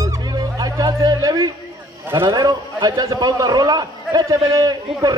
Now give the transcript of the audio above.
Hay chance, Levi. Ganadero, hay chance para una rola. Écheme un correo.